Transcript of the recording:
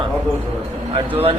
আর জোড়া।